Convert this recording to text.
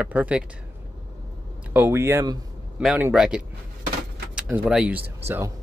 Perfect OEM mounting bracket is what I used. So.